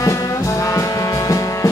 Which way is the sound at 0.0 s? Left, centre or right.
Left.